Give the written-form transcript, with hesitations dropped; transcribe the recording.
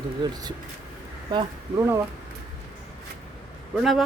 കടിച്ചു. വാ ബ്രൂണോ, വാ ബ്രൂണോ, വാ.